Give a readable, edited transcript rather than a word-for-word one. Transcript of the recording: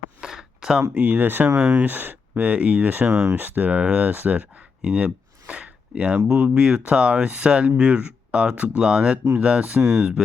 Tam iyileşememiş ve iyileşememiştir arkadaşlar. Yine yani bu bir tarihsel bir artık lanet mi dersiniz?